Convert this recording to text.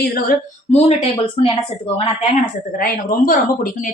இதில் ஒரு 3 table spoon எண்ணெய் சேர்த்துக்கோங்க. நான் தேங்காய் எண்ணெய் சேர்த்துக்கிறேன். எனக்கு ரொம்ப ரொம்ப பிடிக்கும்.